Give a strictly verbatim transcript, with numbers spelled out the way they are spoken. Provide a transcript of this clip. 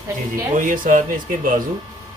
जी जी। और ये साथ में इसके बाजू।